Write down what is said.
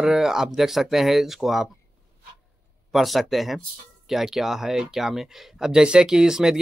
आप देख सकते हैं, इसको आप पढ़ सकते हैं क्या क्या है क्या में। अब जैसे कि इसमें।